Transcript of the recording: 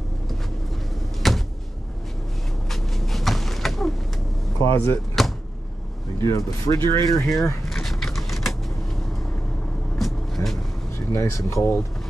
Closet. They do have the refrigerator here. Yeah, she's nice and cold.